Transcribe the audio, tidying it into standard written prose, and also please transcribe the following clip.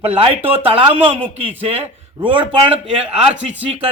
લાઇટો તળાવમાં મૂકી છે. રોડ પણ આરસીસી.